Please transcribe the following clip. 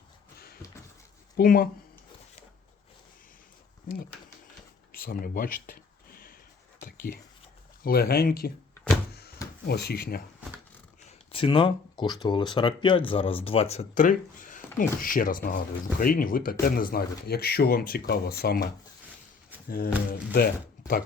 Puma. Ну, самі бачите, такі легенькі. Ось їхня ціна. Коштували 45, зараз 23. Ну, ще раз нагадую, в Україні ви таке не знайдете. Якщо вам цікаво саме, де так.